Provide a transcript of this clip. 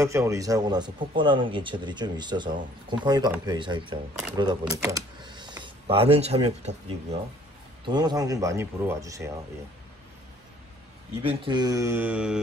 사육장으로 이사하고 나서 폭번하는 개체들이 좀 있어서 곰팡이도 안 펴요, 이 사육장. 그러다 보니까 많은 참여 부탁드리고요. 동영상 좀 많이 보러 와주세요. 예. 이벤트.